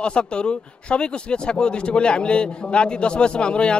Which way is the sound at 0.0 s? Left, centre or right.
Left.